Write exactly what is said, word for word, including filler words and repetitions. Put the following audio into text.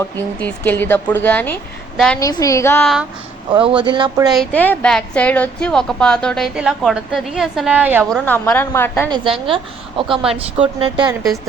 Walking తీసుకెళ్ళేటప్పుడు కానీ దాన్ని ఫ్రీగా వదిలినప్పుడు అయితే బ్యాక్ సైడ్ వచ్చి ఒక పాతోటైతే ఇలా కొడుతుంది. అసలు ఎవరు నమ్మరనమాట. నిజంగా ఒక మనిషి కొట్టినట్టే అనిపిస్తుంది.